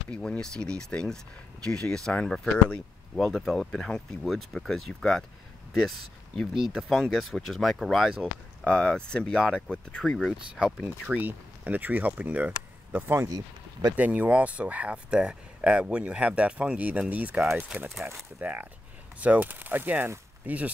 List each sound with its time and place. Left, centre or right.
0.1 s speech: centre
8.6 s speech: centre
10.5 s speech: centre
11.1 s speech: right
13.3 s speech: right
13.9 s speech: right
18.4 s speech: right